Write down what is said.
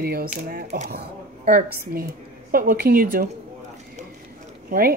Videos and that, oh, irks me. But what can you do? Right?